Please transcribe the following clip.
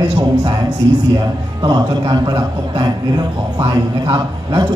ชมแสงสีเสียง ตลอดจนการประดับตกแต่งในเรื่องของไฟนะครับและจุด